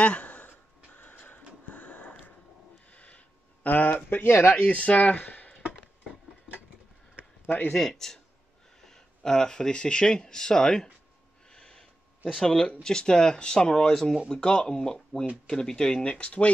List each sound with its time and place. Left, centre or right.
0.0 s a sound: left
0.5 s a sound: left
1.1 s a sound: left
3.6 s speech: left
4.6 s speech: left
7.4 s speech: left
7.7 s speech: centre
11.5 s snort: centre
12.4 s speech: centre
16.1 s speech: left